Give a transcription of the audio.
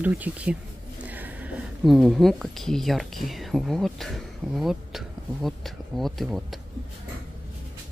Дутики. Ого, какие яркие. Вот, вот, вот, вот и вот.